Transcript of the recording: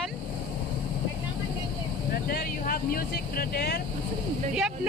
Brother, you have music, brother? You have.